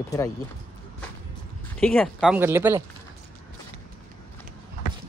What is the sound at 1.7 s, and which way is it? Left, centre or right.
Speech, centre.